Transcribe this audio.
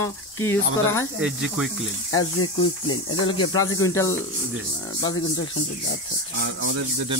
কি ইউজ করা হয়? HG quick clean. SG quick clean, এটা হলো কি প্রাজিকুইন্টাল? প্রাজিকুইন্টাল সমৃদ্ধ। আচ্ছা। আর আমাদের যে